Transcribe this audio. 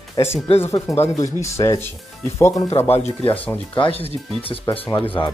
Essa empresa foi fundada em 2007 e foca no trabalho de criação de caixas de pizzas personalizadas.